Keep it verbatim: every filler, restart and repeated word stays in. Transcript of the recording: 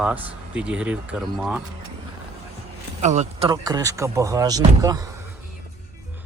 Газ, підігрів керма, електрокришка багажника.